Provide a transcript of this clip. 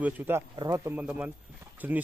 2 juta rot teman-teman. Jenis.